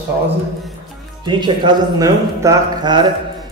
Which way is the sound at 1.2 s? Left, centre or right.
Centre.